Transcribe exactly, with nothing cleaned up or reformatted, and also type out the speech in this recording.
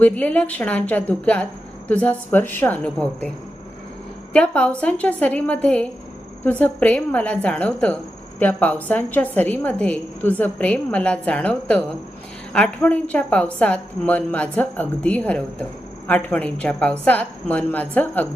विरलेल्या क्षणांच्या धुक्यात तुझा स्पर्श अनुभवते. त्या पावसांच्या सरीमध्ये तुझं प्रेम मला जाणवतं. त्या पावसांच्या सरीमध्ये तुझं प्रेम मला जाणवतं. आठवणींच्या पावसात मन माझं अगदी हरवतं. आठवणींच्या पावसात मन माझं अगदी.